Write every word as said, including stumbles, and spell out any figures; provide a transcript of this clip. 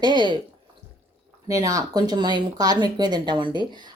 అంటే నేను కొంచెం మేము కారం ఎక్కువే తింటామండి.